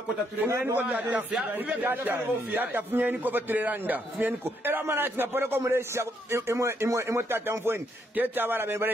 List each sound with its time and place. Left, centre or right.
0.5 s a man's voice: right
0.7 s a man's voice: right
1.8 s a man's voice: right